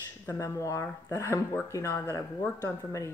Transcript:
The memoir that I'm working on, that I've worked on for many